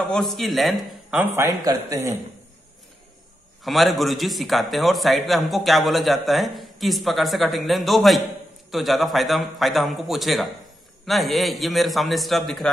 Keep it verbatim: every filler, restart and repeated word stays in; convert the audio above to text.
और उसकी लेंथ हम फाइंड करते हैं, हमारे गुरुजी सिखाते हैं। और साइड पे हमको क्या बोला जाता है कि इस प्रकार से कटिंग लेंथ दो भाई, तो ज्यादा फायदा फायदा हमको पूछेगा ना। ये ये मेरे सामने स्टफ दिख रहा है।